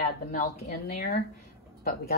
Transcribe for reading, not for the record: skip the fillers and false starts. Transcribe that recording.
Add the milk in there, but we got